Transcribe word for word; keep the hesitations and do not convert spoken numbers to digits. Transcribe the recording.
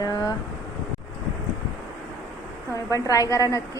तुम्ही पण ट्राय करा नक्की.